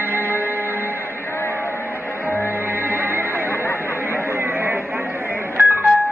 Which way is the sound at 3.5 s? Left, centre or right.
Left.